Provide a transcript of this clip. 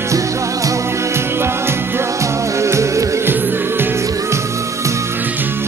Tears I will I cry.